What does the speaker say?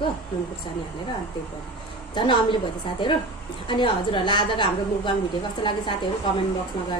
नुन खुर्सानी हालेर अनि त्यो झन् अमिलो भयो त साथीहरू। अनि हजुरहरूलाई आजको हाम्रो मुकबाङ भिडियो कस्तो लाग्यो साथीहरू, कमेन्ट बक्समा गएर।